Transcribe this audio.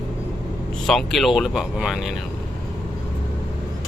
2 กิโลหรือเปล่าประมาณนี้นะครับ